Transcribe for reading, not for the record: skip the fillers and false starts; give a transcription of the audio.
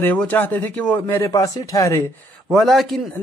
वो चाहते थे कि वो मेरे पास ही ठहरे। वलाकिन।